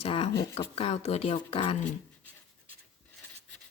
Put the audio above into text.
จ้า6กับ9ตัวเดียวกัน